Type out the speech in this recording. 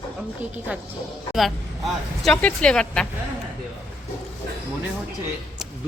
আমি কি কি খাচ্ছি এবার? চকলেট ফ্লেভারটা। মনে হচ্ছে।